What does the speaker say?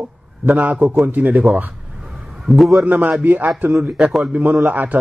Danaa ko continuer di ko wax. Gouvernement bi àttanu école bi mënula àttan.